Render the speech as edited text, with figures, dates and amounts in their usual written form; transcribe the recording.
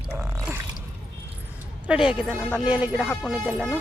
ರೆಡಿಯಾಗಿದೆ ನಂದು ಅಲ್ಲಿ ಅಲ್ಲಿ ಗಿಡ ಹಾಕ್ಕೊಂಡಿದ್ದೆಲ್ಲನೂ.